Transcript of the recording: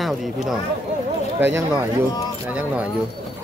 าวดีพี่น้อง แต่ยังน้อยอยู่ แต่ยังน้อยอยู่